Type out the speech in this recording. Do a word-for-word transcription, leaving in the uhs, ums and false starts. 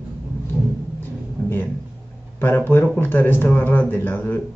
Bien, para poder ocultar esta barra del lado